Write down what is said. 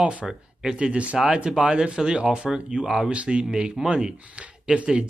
Offer. If they decide to buy the affiliate offer, you obviously make money. If they